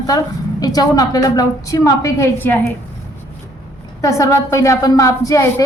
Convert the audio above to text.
तर याच्यावरून आपल्याला ब्लाऊजची मापे घ्यायची आहे. तर सर्वात पहिले आपण माप जे आहे ते.